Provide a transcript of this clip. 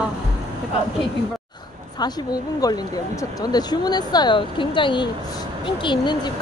대박. 45분 걸린대요. 미쳤죠? 근데 주문했어요. 굉장히 인기 있는 집.